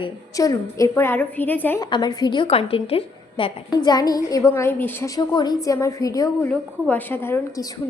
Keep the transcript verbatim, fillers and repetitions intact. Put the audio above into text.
চলুন এরপর আরও ফিরে যাই আমার ভিডিও কন্টেন্টের ব্যাপারে। আমি জানি এবং আমি বিশ্বাসও করি যে আমার ভিডিওগুলো খুব অসাধারণ কিছু।